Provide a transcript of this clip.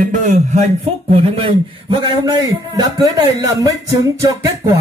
Bờ hạnh phúc của riêng mình. Và ngày hôm nay đám cưới này là minh chứng cho kết quả.